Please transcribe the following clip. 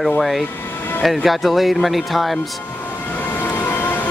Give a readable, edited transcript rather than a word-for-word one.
Away, and it got delayed many times.